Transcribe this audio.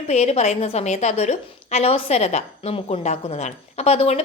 പേര് പറയുന്ന സമയത്ത് അതൊരു അലോസരത നമുക്കുണ്ടാക്കുന്നതാണ്. അപ്പോൾ അതുകൊണ്ട്